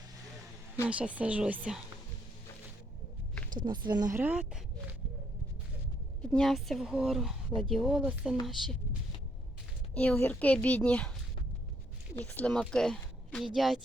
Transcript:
Наша сажуся. Тут у нас виноград піднявся вгору, гладіолуси наші. І огірки бідні, їх слимаки їдять.